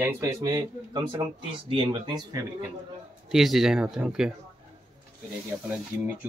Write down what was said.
Design में इसमें कम से कम 30 डिजाइन बनते हैं इस फैब्रिक के अंदर। 30 डिजाइन होते हैं, ओके। फिर एक अपना जिम्मी।